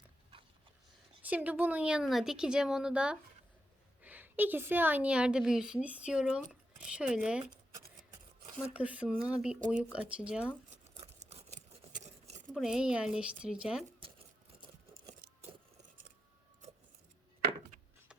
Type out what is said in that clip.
Şimdi bunun yanına dikeceğim onu da. İkisi aynı yerde büyüsün istiyorum. Şöyle makasımla bir oyuk açacağım. Buraya yerleştireceğim.